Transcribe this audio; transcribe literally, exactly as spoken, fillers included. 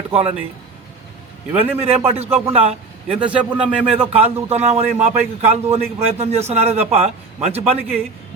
పెట్టుకోవాలని. ఇవన్నీ మీరేం పట్టించుకోకుండా ఎంతసేపు ఉన్నా మేమేదో కాలు దూతున్నామని మాపైకి కాలు దువ్వనికి ప్రయత్నం చేస్తున్నారే తప్ప మంచి పనికి.